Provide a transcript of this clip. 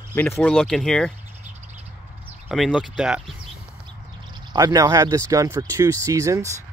I mean, if we're looking here, I mean, look at that. I've now had this gun for 2 seasons.